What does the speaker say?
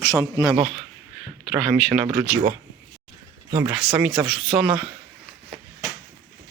Sprzątnę, bo trochę mi się nabrudziło. Dobra, samica wrzucona.